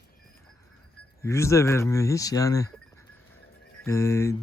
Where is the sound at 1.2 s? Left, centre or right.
Centre.